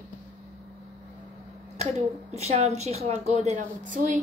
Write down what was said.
כדור. אפשר להמשיך לגודל הרצוי.